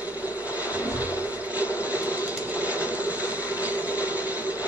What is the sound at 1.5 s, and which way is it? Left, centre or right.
Train, centre.